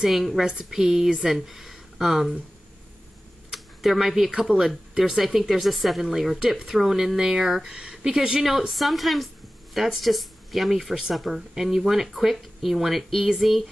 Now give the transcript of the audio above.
Recipes, and there might be a couple of, I think there's a 7-layer dip thrown in there, because, you know, sometimes that's just yummy for supper, and you want it quick, you want it easy.